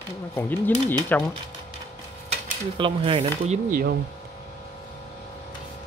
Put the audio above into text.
Nó còn dính dính gì ở trong á. Cái lông hai nên có dính gì không?